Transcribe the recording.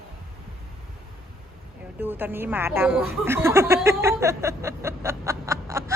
เดี๋ยวดูตอนนี้หมาดำ